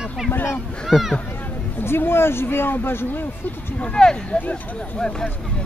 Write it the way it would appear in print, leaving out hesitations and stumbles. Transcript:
Pas malin. Dis-moi, je vais en bas jouer au foot, tu vas voir.